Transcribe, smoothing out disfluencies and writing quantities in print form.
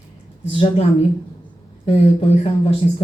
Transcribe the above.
Z żaglami. Pojechałam właśnie z